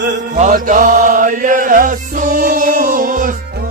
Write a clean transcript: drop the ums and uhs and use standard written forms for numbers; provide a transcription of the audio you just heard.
خدای رسول۔